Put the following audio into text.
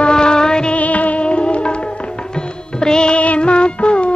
ప్రేమ.